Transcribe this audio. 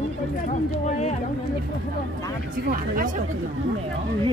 사진 좋아해? 아니면 지금 안 가셔도 좋네요.